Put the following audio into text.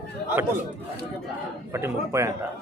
1.30 అంట.